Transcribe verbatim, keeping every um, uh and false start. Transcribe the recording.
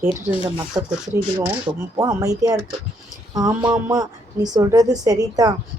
கேட்டுட்டு இருந்த மற்ற குதிரைகளும் ரொம்ப அமைதியாக இருக்குது. ஆமாம் ஆமாம், நீ சொல்கிறது சரிதான்.